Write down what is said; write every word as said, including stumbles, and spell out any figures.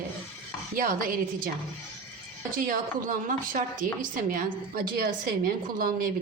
Yağda eriteceğim. Acı yağ kullanmak şart değil. İstemeyen, acı yağ sevmeyen kullanmayabilir.